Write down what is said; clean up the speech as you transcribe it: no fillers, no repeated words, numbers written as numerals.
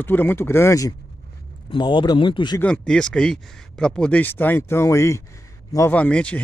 Estrutura muito grande, uma obra muito gigantesca aí, para poder estar então aí novamente.